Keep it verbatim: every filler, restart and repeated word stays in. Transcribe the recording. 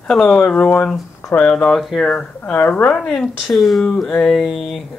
Hello everyone, CryoDog here. I run into a